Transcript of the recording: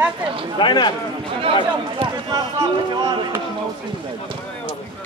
Zainab!